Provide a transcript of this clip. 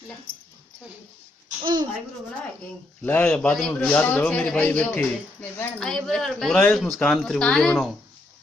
ले बाद में याद करो मेरी भाई बैठी। पूरा इस मुस्कान त्रिभुज बनाओ।